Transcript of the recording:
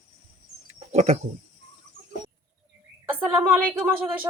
কথা কই। আসসালামু আলাইকুম, আশা করি।